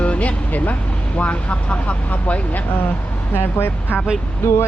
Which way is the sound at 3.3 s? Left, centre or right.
Left.